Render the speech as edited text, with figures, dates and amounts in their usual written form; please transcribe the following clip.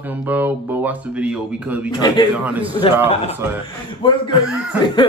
Bro, but watch the video because we trying to get 100 subscribers. So. What's good, YouTube?